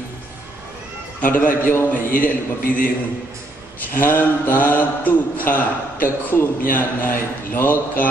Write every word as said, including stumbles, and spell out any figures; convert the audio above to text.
နောက်တစ်ပိုဒ်ပြောမယ်ရေးတဲ့လူမပြီးသေးဘူး။ချမ်းသာဒုက္ခတခုမျှ၌လောက။